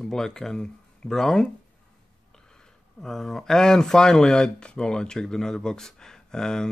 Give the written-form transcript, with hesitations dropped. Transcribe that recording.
Black and brown. And finally, I checked another box, and